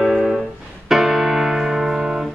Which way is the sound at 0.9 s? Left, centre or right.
Centre.